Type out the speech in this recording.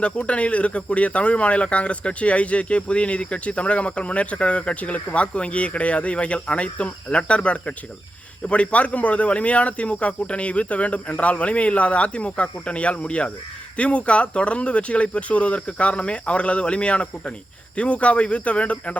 இந்த கூட்டணியில் இருக்கக்கூடிய தமிழ் மாநில காங்கிரஸ் கட்சி, IJK, புதிய நீதி கட்சி, தமிழக மக்கள் முன்னேற்றக் கழக கட்சிகளுக்கு வாக்கு வங்கியே கிடையாது. இவைகள் அனைத்தும் லெட்டர் பேட் கட்சிகள். இப்படி பார்க்கும்பொழுது வலிமையான திமுக கூட்டணியை வீழ்த்த வேண்டும் என்றால் வலிமை இல்லாத அதிமுக கூட்டணியால் முடியாது. திமுக தொடர்ந்து வெற்றிகளை பெற்று வருவதற்கு காரணமே அவர்களது வலிமையான கூட்டணி. திமுகவை வீழ்த்த வேண்டும் என்றால்